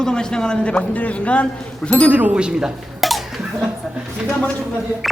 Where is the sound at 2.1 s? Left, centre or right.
Right.